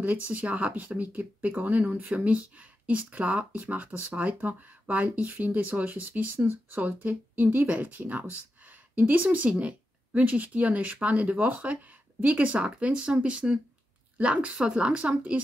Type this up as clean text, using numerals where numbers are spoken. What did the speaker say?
Letztes Jahr habe ich damit begonnen und für mich ist klar, ich mache das weiter, weil ich finde, solches Wissen sollte in die Welt hinaus. In diesem Sinne wünsche ich dir eine spannende Woche. Wie gesagt, wenn es so ein bisschen verlangsamt ist,